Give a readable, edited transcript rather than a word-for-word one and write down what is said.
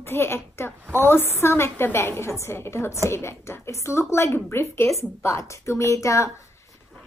একটা অসাম একটা ব্যাগ এসেছে, এটা হচ্ছে এই ব্যাগটা। It's look like briefcase, but তুমি এটা